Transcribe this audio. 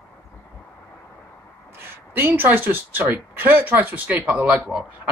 Kurt tries to escape out of the leg lock, and